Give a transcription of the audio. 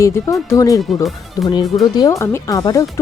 দিয়ে দেবো ধনের গুঁড়ো। ধনের গুঁড়ো দিয়েও আমি আবারও একটু।